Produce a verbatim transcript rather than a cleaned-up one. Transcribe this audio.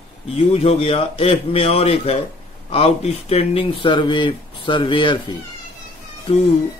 Use हो गया। F में और एक है outstanding survey surveyor fee to।